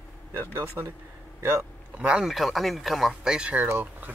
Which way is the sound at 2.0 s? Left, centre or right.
Centre.